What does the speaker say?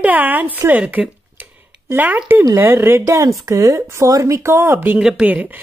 ஆன்ஸ்ல இருக்கு. லாட்டின்ல ரெட் ஆன்ஸ்க்கு ஃபார்மிகா அப்படிங்கிற பேரு.